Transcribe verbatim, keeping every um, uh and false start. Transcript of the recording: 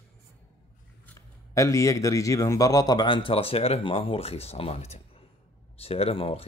اللي يقدر يجيبه من برا طبعا ترى سعره ما هو رخيص، أمانة سعره ما هو رخيص.